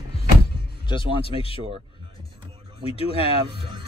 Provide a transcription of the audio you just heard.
Just wanted to make sure. We do have.